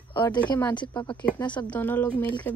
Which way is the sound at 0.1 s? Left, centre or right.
Centre.